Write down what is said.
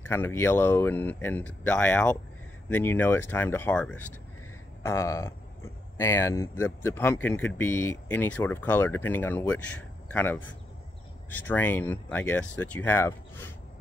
kind of yellow and die out, then you know it's time to harvest. And the pumpkin could be any sort of color depending on which kind of strain, I guess, that you have.